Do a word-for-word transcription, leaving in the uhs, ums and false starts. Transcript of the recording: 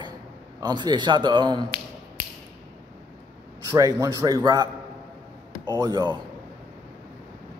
Um, yeah, shout out to um Trey, One Trey Rock, all y'all.